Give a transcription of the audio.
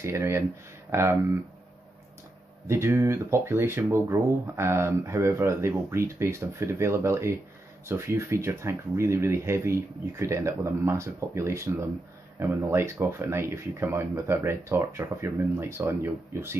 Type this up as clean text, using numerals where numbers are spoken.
Anyway, and the population will grow. However, they will breed based on food availability. So if you feed your tank really, really heavy, you could end up with a massive population of them. And when the lights go off at night, if you come on with a red torch or have your moonlights on, you'll see.